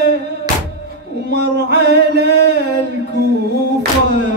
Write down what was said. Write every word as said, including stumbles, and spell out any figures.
ومر على الكوفة.